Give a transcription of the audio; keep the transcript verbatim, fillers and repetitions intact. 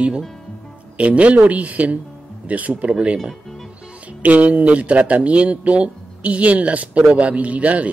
En el origen de su problema, en el tratamiento y en las probabilidades.